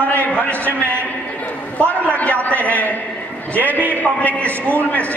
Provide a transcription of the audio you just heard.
भविष्य में पर लग जाते हैं। जेबी पब्लिक स्कूल में।